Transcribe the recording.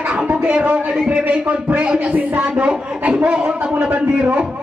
Kahambugero kay libre record pre unya sindado kay himuon ta mo na bandiro.